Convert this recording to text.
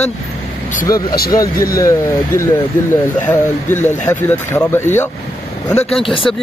بسبب الأشغال ديال الحافلات الكهربائية. وحنا كان كيحسب.